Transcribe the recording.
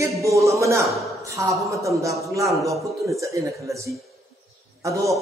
ꯕꯣꯜ ꯑꯃꯅ ꯊꯥꯕ ꯃꯇꯝꯗ ꯐꯛꯂꯥꯡꯗꯣ ꯍꯨꯠꯇꯨꯅ ꯆꯠꯂꯦꯅ ꯈꯜꯂꯁꯤ꯫ ꯑꯗꯣ।